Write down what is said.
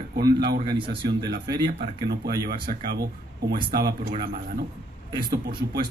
Con la organización de la feria para que no pueda llevarse a cabo como estaba programada, ¿no? Esto, por supuesto.